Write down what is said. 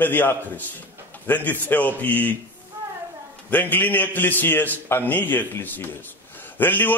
Με διάκριση. Δεν τη θεοποιεί. Δεν κλείνει εκκλησίες, ανοίγει εκκλησίες. Δεν